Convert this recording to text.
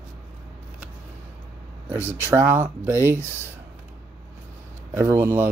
There's a trout base. Everyone loves.